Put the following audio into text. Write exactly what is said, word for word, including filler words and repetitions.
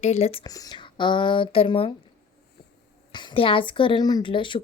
भेटेलच. तर मग ते आज करेल म्हटलं. शुक.